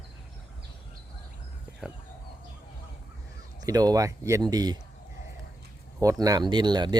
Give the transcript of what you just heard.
ครับ พี่โดว่าเย็นดี หดน้ำดินแล้ว